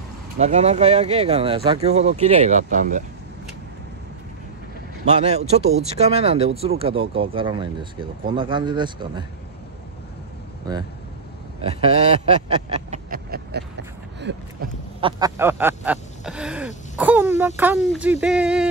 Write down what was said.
なかなか夜景がね、先ほど綺麗だったんで。まあね、ちょっと内カメなんで映るかどうかわからないんですけど、こんな感じですかね。ね。こんな感じで。